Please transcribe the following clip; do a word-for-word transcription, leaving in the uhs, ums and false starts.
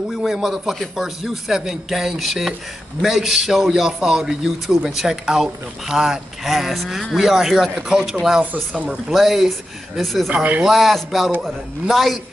We went motherfucking first, U seven gang shit. Make sure y'all follow the YouTube and check out the podcast. Mm-hmm. We are here at the Culture Lounge for Summer Blaze. This is our last battle of the night.